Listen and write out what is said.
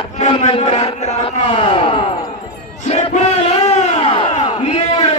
చెప్పాలా? 3.